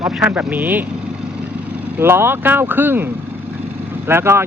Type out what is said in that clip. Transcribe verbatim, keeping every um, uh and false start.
ออปชั่นแบบนี้ ล้อเก้าครึ่ง แล้วก็